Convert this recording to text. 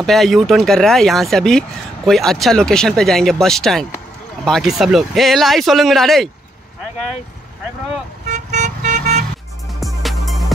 पे U turn कर रहा है, यहाँ से अभी कोई अच्छा लोकेशन पे जाएंगे, बस स्टैंड। बाकी सब लोग ए எல்லாம் ஹாய் சொல்லுங்கடா டேய்। Hi guys, hi bro.